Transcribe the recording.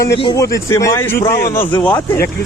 Не поводить себе як Ти маєш право людина. називати? Як.